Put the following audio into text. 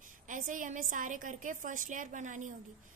ऐसे ही हमें सारे करके फर्स्ट लेयर बनानी होगी।